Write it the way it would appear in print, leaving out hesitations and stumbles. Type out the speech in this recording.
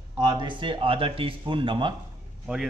आधे से आधा टीस्पून नमक और ये।